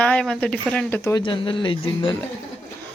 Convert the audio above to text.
ಚಾಯ್ ಮಂತ different ತೋಜೊಂದುಲ್ಲ ಇಜ್ಜಿಂದಲ್ಲ.